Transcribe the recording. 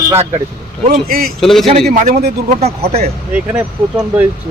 Truck গাড়ি ছিল। বলুন, এই এখানে কি মাঝে মধ্যে দুর্ঘটনা ঘটে? এখানে প্রচন্ড।